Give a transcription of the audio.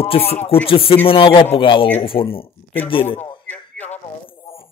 Cu tri fimmini ô coppu cala u funnu. Pi diri. Io sono uno.